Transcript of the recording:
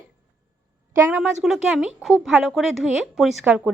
ট্যাংরা মাছগুলোকে আমি খুব ভালো করে ধুয়ে পরিষ্কার করে।